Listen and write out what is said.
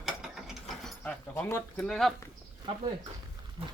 ไปเจ้าของรถขึ้นเลยครับ ครับเลย